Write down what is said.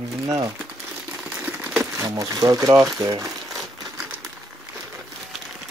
Even know. Almost broke it off there.